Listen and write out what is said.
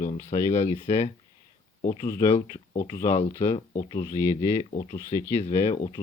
Sayılar ise 34, 36, 37, 38 ve 30.